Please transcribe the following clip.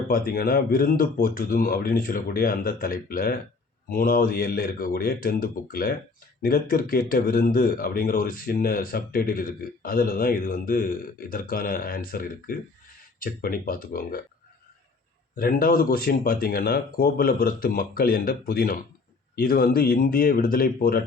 பார்த்தீங்கன்னா விருந்து போற்றுதும் அப்படின்னு சொல்லக்கூடிய அந்த தலைப்பில் மூணாவது இயலில் இருக்கக்கூடிய 10th புக்கில் நிலத்திற்கேற்ற விருந்து அப்படிங்கிற ஒரு சின்ன சப்டைட்டில் இருக்குது. அதில் தான் இது வந்து இதற்கான ஆன்சர் இருக்குது. செக் பண்ணி பார்த்துக்கோங்க. ரெண்டாவது கொஸ்டின் பார்த்தீங்கன்னா கோபல்லபுரத்து மக்கள் என்ற புதினம். இது வந்து இந்திய விடுதலை போராட்ட.